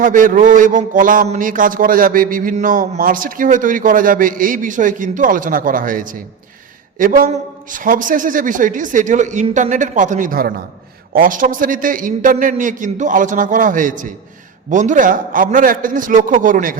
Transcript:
Rho এবং column নিয়ে কাজ করা যাবে, বিভিন্ন মার্কশিট কীভাবে তৈরি করা যাবে, এই বিষয়ে কিন্তু আলোচনা করা হয়েছে। এবং সবশেষে যে বিষয়টি সেটি হলো ইন্টারনেটের প্রাথমিক ধারণা। অষ্টম শ্রেণীতে ইন্টারনেট নিয়ে কিন্তু আলোচনা করা হয়েছে। বন্ধুরা, আপনারা একটা জিনিস লক্ষ্য করুন।